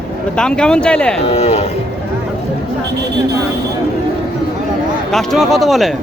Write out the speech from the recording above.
দাম কেমন চাইলেন? কাস্টমার কত বলে?